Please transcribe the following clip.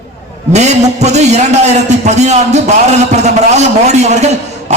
மே 30, 2014 பாரத பிரதமராக மோடி அவர்கள்.